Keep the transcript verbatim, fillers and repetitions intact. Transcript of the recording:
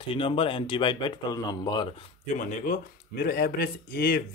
Three number and divide by total number. त्यो भनेको मेरो एभरेज ए।